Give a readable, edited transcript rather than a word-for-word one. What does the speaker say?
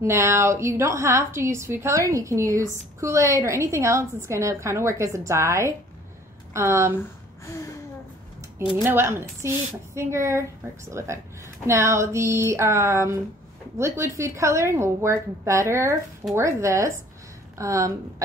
Now, you don't have to use food coloring. You can use Kool-Aid or anything else that's going to kind of work as a dye. And you know what? I'm going to see if my finger works a little bit better. Now, the liquid food coloring will work better for this. I